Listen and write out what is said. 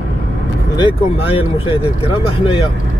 ليكم معايا المشاهدين الكرام، حنايا.